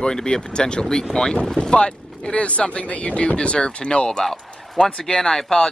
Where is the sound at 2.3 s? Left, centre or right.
Left.